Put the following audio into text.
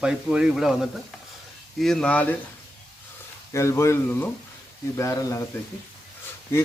pipe വഴി ഇവിടെ വന്നിട്ട് ഈ 4 എൽബോയിൽ നിന്നും ഈ ബാരലിനകത്തേക്ക് ഈ